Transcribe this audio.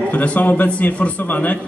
Które są obecnie forsowane.